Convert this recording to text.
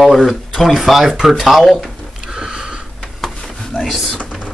$1.25 per towel. Nice.